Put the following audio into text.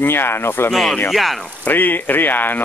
Rignano Flaminio. No, Riano. Riano.